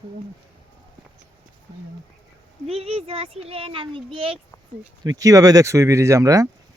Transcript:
Bridge ছিলেন, আমি দেখছি। তুমি কিভাবে দেখছো ওই ব্রিজ আমরা?